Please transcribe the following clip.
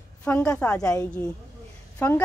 Fungus आ जाएगी। Fungus.